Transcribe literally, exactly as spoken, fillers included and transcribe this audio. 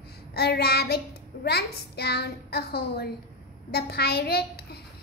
A rabbit runs down a hole. The pirate.